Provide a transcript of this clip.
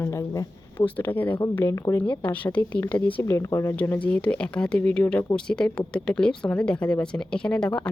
লাগবে। পোস্তটাকে দেখো ব্লেন্ড করে নিয়ে তার সাথেই তিলটা দিয়েছি ব্লেন্ড করার জন্য। যেহেতু একা হাতে ভিডিওটা করছি তাই প্রত্যেকটা ক্লিপস তোমাদের দেখাতে পারছি না। এখানে দেখো।